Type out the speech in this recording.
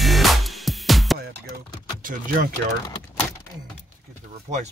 I have to go to a junkyard to get the replacement.